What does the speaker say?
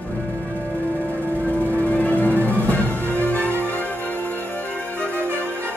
(no speech)